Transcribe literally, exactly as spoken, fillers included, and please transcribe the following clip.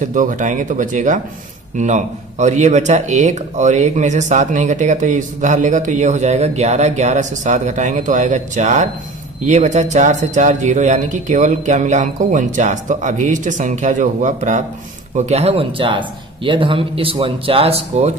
दो घटाएंगे तो बचेगा नौ, और ये बचा एक, और एक में से सात नहीं घटेगा तो ये सुधार लेगा तो ये हो जाएगा ग्यारह, ग्यारह से सात घटाएंगे तो आएगा चार, ये बचा चार से चार जीरो, यानी कि केवल क्या मिला हमको उनचास। तो अभीष्ट संख्या जो हुआ प्राप्त वो क्या है उनचास। यदि हम इस उनचास को।